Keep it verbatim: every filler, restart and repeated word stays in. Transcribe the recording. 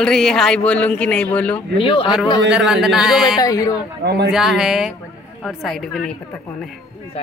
रही है हाय बोलूं कि नहीं बोलूं। और वो उधर वंदना है, हीरो पूजा है और साइड भी नहीं पता कौन है।